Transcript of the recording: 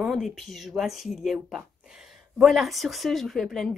Et puis je vois s'il y est ou pas. Voilà, sur ce, je vous fais plein de